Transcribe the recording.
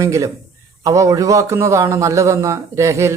എങ്കിലും അവ ഒഴിവാക്കുന്നതാണ് നല്ലതെന്ന് രേഖയിൽ.